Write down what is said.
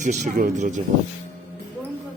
Yaşa görədir acaba?